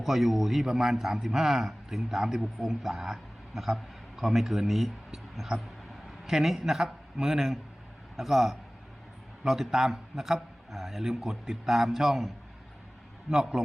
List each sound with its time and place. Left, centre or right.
0.0 s a man's voice: centre
13.3 s a man's voice: centre